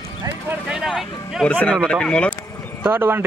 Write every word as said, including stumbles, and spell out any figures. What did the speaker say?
ஒரு சிறந்த தடுப்பின் மூலம். Third one.